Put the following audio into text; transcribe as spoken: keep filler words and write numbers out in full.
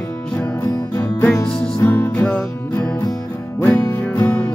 Faces look ugly when you're.